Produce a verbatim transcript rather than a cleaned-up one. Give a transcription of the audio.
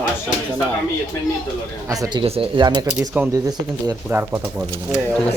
سبعمية ثمانمية دولار يعني. আচ্ছা ঠিক আছে, এই যে আমি একটা ডিসকাউন্ট দিয়ে দিচ্ছি, কিন্তু এরপরে আর কথা পাওয়া যাবে না, ঠিক আছে।